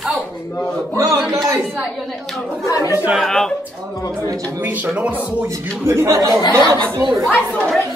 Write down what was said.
Oh. No, guys. Like your next. Try it out. Misha, no one saw you. You no one saw it. I saw it.